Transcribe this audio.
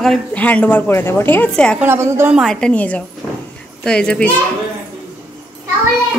আমি hand over করে দেবো, ঠিক আছে? এখন আপাতত তোমার মায়েরটা নিয়ে যাও। তো এই যে পিস।